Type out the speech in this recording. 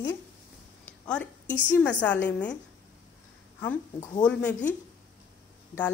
और इसी मसाले में हम घोल में भी डालेंगे।